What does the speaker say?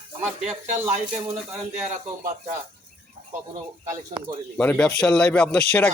আমার ব্যবসার লাইফে মনে করেন যে এরকম বাচ্চা কখনো কালেকশন করিনি। মানে ব্যবসার লাইফে আপনার সেরা।